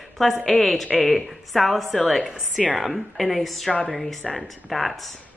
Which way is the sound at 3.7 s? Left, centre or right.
Centre.